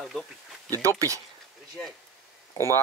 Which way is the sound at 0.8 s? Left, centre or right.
Right.